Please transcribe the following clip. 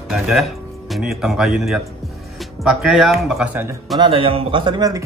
Nah aja ya. Ini hitam kayak gini, lihat. Pakai yang bekasnya aja. Mana ada yang bekas tadi, Mer, dikit.